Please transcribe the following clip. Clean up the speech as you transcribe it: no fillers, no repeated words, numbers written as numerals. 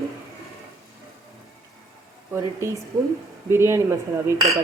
ஒரு டீஸ்பூன் பிரியாணி மசாலா வீட்டில்.